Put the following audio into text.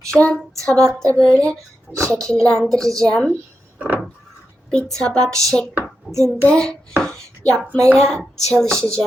Şu an tabakta böyle şekillendireceğim. Bir tabak şeklinde yapmaya çalışacağım.